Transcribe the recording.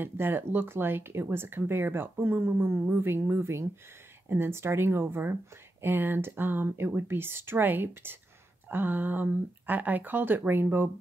That it looked like it was a conveyor belt, boom, boom, boom, boom, moving, moving, and then starting over. And it would be striped. I called it rainbow.